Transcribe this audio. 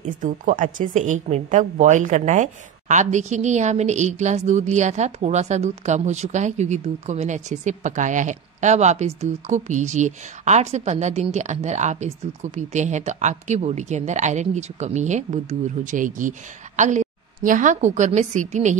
इस दूध को अच्छे से 1 मिनट तक बॉईल करना है। आप देखेंगे यहाँ मैंने 1 गिलास दूध लिया था, थोड़ा सा दूध कम हो चुका है क्योंकि दूध को मैंने अच्छे से पकाया है। अब आप इस दूध को पीजिए। 8 से 15 दिन के अंदर आप इस दूध को पीते हैं तो आपकी बॉडी के अंदर आयरन की जो कमी है वो दूर हो जाएगी। अगले यहाँ कुकर में सीटी नहीं।